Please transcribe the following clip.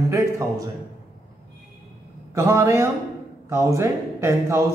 100,000। कहां आ रहे हैं हम? 1000, 10,000।